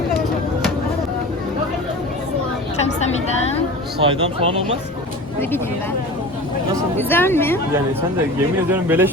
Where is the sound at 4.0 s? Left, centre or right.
Centre.